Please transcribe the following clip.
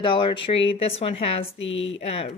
Dollar Tree. This one has the